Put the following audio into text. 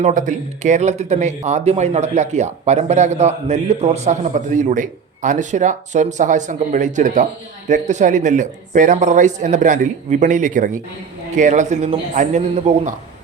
നോട്ടത്തിൽ കേരളത്തിൽ തന്നെ ആദ്യമായി നടപ്പിലാക്കിയ പരമ്പരാഗത നെല്ല് പ്രോത്സാഹന പദ്ധതിയിലൂടെ അനശ്വര സ്വയം സഹായ സംഘം വിളയിച്ചെടുത്ത രക്തശാലി നെല്ല് പേരാമ്പ്ര റൈസ് എന്ന ബ്രാൻഡിൽ വിപണിയിലേക്കിറങ്ങി. കേരളത്തിൽ നിന്നും അന്യം നിന്നു പോകുന്ന